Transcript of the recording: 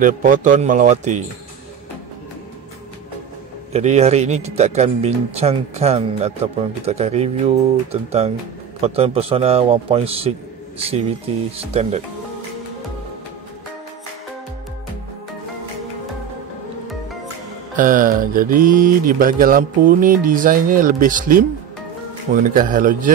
Proton Malawati. Jadi hari ini kita akan bincangkan ataupun kita akan review tentang Proton Persona 1.6 CVT Standard. Jadi di bahagian lampu ni desainnya lebih slim, menggunakan halogen.